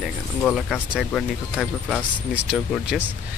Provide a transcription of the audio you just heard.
দেখেন গলার কাজটা একবার নিখুঁত থাকবে, প্লাস নিচটাও গর্জিয়াস।